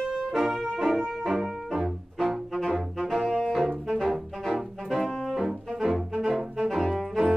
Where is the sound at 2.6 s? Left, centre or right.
Centre.